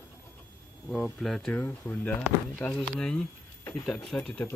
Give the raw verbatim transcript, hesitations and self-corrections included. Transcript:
Blade Honda. Ini kasusnya ini tidak bisa didapatkan.